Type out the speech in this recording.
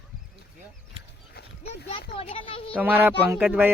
તો મારા પંકજભાઈ.